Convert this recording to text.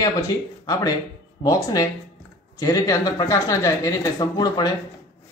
પછી આપણે બોક્સને જે રીતે અંદર પ્રકાશ ના જાય એ રીતે સંપૂર્ણપણે.